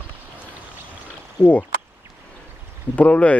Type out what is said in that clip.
О! Управляет.